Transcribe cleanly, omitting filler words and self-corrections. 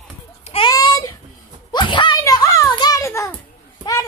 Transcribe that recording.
And what kind of, oh, that is a